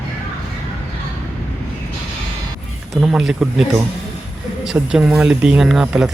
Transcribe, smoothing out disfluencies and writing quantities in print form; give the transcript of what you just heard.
Ito naman likod nito. Sadyang mga libingan nga pala.